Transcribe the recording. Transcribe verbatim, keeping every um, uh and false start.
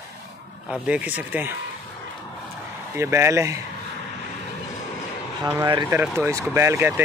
आप देख ही सकते हैं ये बैल है, हमारी तरफ तो इसको बैल कहते हैं।